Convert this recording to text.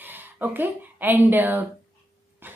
Okay, and.